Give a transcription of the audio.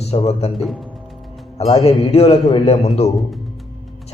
అవ్వద్దండి. అలాగే వీడియోలోకి వెళ్ళే ముందు.